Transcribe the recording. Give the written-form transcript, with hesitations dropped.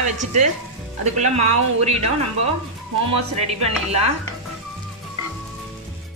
வச்சுட்டு அதுக்குள்ளே மாவும் ஊறிடும். நம்ம மோமோஸ் ரெடி பண்ணிடலாம்.